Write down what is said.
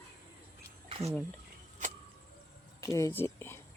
ఇదిగోండి కేజీ.